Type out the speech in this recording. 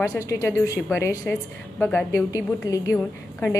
षष्ठीच्या दिवशी बरेचसेच बघा देवटी बुटली घेऊन.